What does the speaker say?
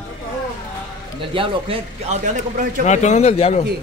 Del diablo, ¿qué? ¿A dónde compró ese chocolate? No, esto no es del diablo. Aquí.